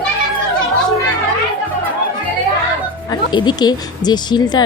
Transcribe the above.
আর এদিকে যে শিলটা।